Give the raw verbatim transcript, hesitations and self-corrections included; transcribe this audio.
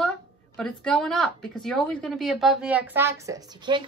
But it's going up because you're always gonna be above the x-axis. You can't